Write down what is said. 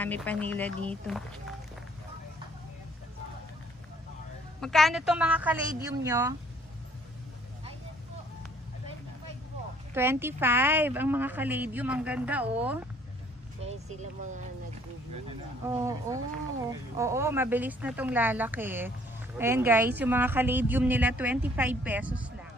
Dami pa nila dito. Magkano tong mga caladium nyo? 25. Ang mga caladium, ang ganda oh. Ngayon sila mga nag-bloom. Oo. Oo, mabilis na tong lalaki. Ayan guys, yung mga caladium nila 25 pesos lang.